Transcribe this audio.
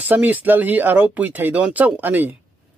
Assamese lal hi a ropui thei dawn chauh a ni.